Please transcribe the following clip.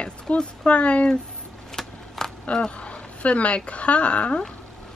School supplies. Oh, for my car.